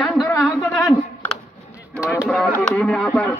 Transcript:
ध्यान करो, ध्यान। की टीम यहाँ पर।